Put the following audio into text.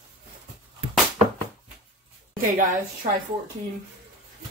Okay guys, try 14.